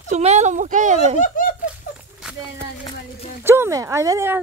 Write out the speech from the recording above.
Chumelo, mosquélleme. Chume, ahí me.